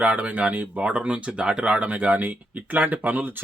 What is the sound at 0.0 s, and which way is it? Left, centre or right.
Speech, right.